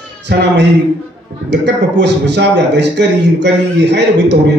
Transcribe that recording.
ꯁꯅꯥꯃꯍꯤꯗ ꯀꯠꯄ ꯄꯣꯠꯁꯤꯕꯨ ꯆꯥꯕ ꯌꯥꯗ꯭ꯔꯤꯁꯤ ꯀꯔꯤꯒꯤꯅꯣ, ꯀꯔꯤ ꯍꯥꯏꯔꯕ ꯇꯧꯔꯤꯅꯣ?